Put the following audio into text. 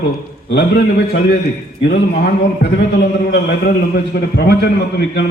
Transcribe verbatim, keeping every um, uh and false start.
లైబ్రరీలో పోయి చదివేది. ఈరోజు మహానుభావులు, పెద్ద పెద్దలందరూ కూడా లైబ్రరీలు ఉపయోగించుకుని ప్రపంచాన్ని మొత్తం విజ్ఞానం.